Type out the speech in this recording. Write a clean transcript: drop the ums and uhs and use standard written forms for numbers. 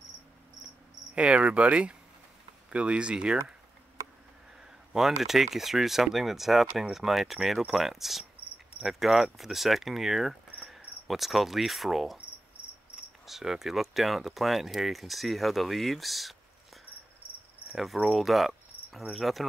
Hey everybody, Phil Easy here. Wanted to take you through something that's happening with my tomato plants. I've got, for the second year, what's called Leafroll. So if you look down at the plant here, you can see how the leaves have rolled up. Now, there's nothing